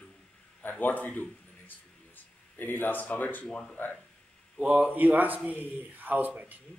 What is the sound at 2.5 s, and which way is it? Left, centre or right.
Speech, left.